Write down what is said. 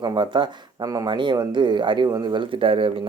பார்த்தா நம்ம மணியை வந்து அறிவு வந்து வெளுத்துட்டாரு அப்படின்னா.